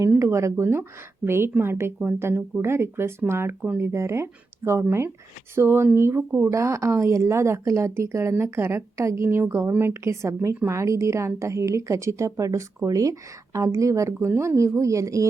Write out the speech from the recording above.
ಎಂಡ್ವರೆಗೂ weight ಮಾಡಬೇಕು ಅಂತಲೂ ಕೂಡ ರಿಕ್ವೆಸ್ಟ್ ಮಾಡ್ಕೊಂಡಿದ್ದಾರೆ ಗೌರ್ಮೆಂಟ್. ಸೊ ನೀವು ಕೂಡ ಎಲ್ಲ ದಾಖಲಾತಿಗಳನ್ನು ಕರೆಕ್ಟಾಗಿ ನೀವು ಗೌರ್ಮೆಂಟ್ಗೆ ಸಬ್ಮಿಟ್ ಮಾಡಿದ್ದೀರಾ ಅಂತ ಹೇಳಿ ಖಚಿತಪಡಿಸ್ಕೊಳ್ಳಿ. ಅಲ್ಲಿವರೆಗೂ ನೀವು.